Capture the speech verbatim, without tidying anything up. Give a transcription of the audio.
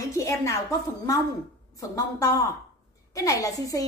Những chị em nào có phần mông, phần mông to, cái này là xê xê.